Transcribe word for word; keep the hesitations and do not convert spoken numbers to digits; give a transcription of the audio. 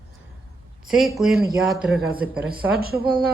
Цей клен я три рази пересаджувала.